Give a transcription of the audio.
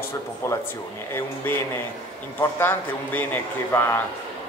Nostre popolazioni. È un bene importante, un bene che va